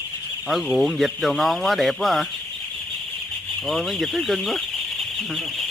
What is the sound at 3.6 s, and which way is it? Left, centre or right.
Speech, centre.